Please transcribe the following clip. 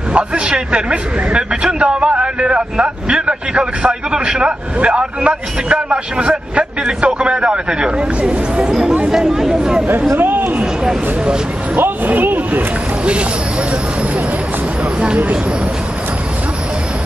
Aziz şehitlerimiz ve bütün dava erleri adına bir dakikalık saygı duruşuna ve ardından İstiklal Marşımızı hep birlikte okumaya davet ediyorum.